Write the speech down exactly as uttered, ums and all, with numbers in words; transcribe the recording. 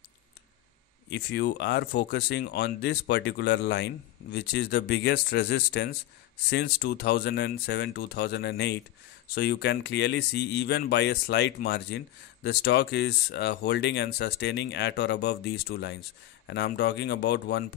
If you are focusing on this particular line, which is the biggest resistance since two thousand seven two thousand eight, so you can clearly see even by a slight margin, the stock is, uh, holding and sustaining at or above these two lines. And I'm talking about one.